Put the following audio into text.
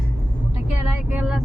कुठं केलाय केला.